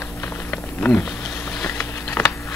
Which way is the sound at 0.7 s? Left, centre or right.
Left.